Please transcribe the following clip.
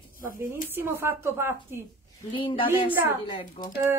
Va benissimo, fatto Patti. Linda, adesso ti leggo.